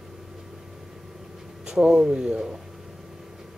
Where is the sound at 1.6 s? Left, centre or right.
Centre.